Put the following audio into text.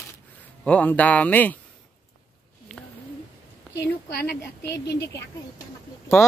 Oh, ang dami. Sino ko nag-atid, hindi kaya kita makikita. Pa.